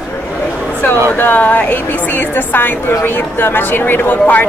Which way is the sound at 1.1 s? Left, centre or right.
Left.